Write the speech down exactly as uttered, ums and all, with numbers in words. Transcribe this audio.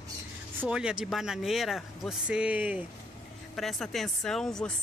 Folha de bananeira, você presta atenção, você